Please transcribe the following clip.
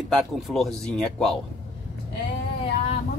Tá com florzinha, é qual? É a